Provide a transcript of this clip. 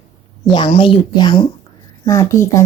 อย่างไม่หยุดยั้ง หน้าที่การ